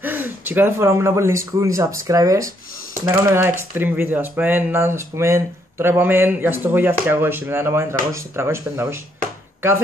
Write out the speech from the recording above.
Και κάθε φορά που να πολλύνουν οι subscribers, να κάνουμε ένα extreme βίντεο, ας πούμε, τώρα πάμε για στόχο για 200, μετά να πάμε 300, 400, 500. Κάθε